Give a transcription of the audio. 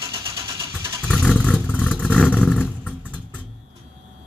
(no speech)